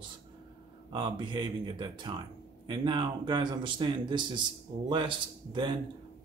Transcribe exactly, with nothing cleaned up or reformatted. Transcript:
uh, behaving at that time. And now, guys, understand this is less than